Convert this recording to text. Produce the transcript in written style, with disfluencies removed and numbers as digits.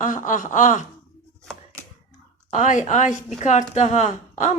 Ah ah ah. Ay ay, bir kart daha.